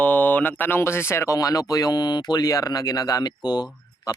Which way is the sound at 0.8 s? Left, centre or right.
Left.